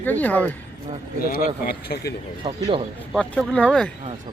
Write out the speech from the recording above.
KG হবে? 5-6 kilo হবে। 6 kilo হবে। 5-6 কিলো হবে। হ্যাঁ।